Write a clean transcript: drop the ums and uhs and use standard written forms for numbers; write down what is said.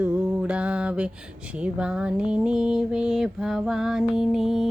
చూడావే. శివాని నీవే భవాని.